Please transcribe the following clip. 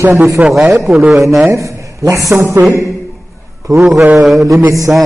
Des forêts pour l'ONF, la santé pour les médecins.